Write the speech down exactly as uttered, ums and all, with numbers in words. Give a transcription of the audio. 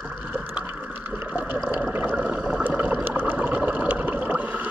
(no speech)